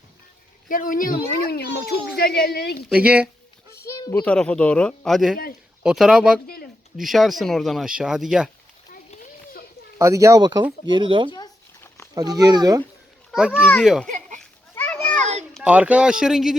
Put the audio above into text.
Gel oynayalım, oyun oynayalım. Bak çok güzel yerlere gideceğiz. Ege bu tarafa doğru. Hadi. Gel. O tarafa bak. Gidelim. Düşersin oradan aşağı. Hadi gel. Hadi gel bakalım. Geri dön. Hadi geri dön. Bak gidiyor. Arkadaşların gidiyor.